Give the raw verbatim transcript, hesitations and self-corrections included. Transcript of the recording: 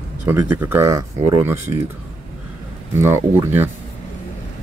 Смотрите, какая ворона сидит на урне.